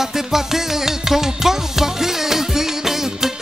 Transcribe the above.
Bate, bate, topa, bate bine.